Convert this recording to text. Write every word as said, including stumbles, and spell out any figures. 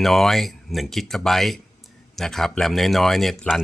น้อยๆหนึ่งกิกะไบต์ นะครับแรมน้อยๆเนี่ยรัน